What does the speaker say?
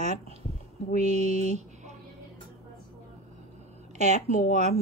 We add more.